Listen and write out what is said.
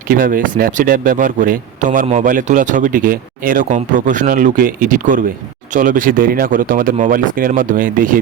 কিভাবে Snapseed app ব্যবহার করে তোমার মোবাইলে তোলা ছবিটিকে এরকম প্রফেশনাল লুকে এডিট করবে। চলো বেশি দেরি না করে তোমাদের মোবাইল স্ক্রিনের মাধ্যমে দেখিয়ে।